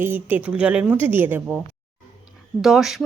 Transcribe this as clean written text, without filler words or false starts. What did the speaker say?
এই তেঁতুল জলের মধ্যে দিয়ে দেব। 10।